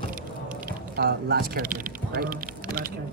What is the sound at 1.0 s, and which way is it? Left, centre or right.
Speech, right.